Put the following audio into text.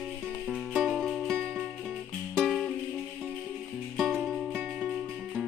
(no speech)